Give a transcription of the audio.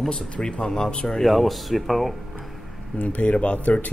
Almost a 3-pound lobster. Yeah, almost 3 pound. And paid about 13.